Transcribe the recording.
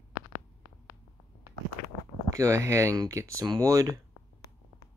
Go ahead and get some wood.